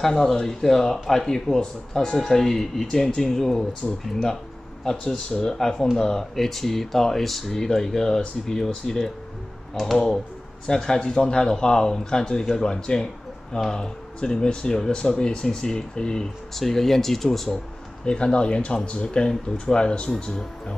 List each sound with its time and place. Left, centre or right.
0.0 s speech: centre
5.3 s speech: centre
16.5 s speech: centre
18.0 s speech: left